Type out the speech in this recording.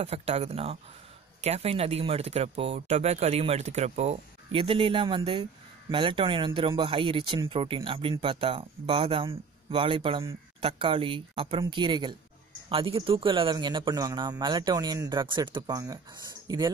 Effect ஆகுதுன்னா, caffeine அதிகமாக எடுத்துக்கிறப்போ, tobacco அதிகமாக எடுத்துக்கிறப்போ, எதுலாம் வந்து மெலட்டோனின் வந்து ரொம்ப high rich in protein அப்படின்னு பார்த்தா பாதாம், வாழைப்பழம், தக்காளி, அப்புறம் கீரைகள். அதிக தூக்கம் இல்லாதவங்க என்ன பண்ணுவாங்கன்னா மெலட்டோனின் ட்ரக்ஸ் எடுத்துப்பாங்க. இது.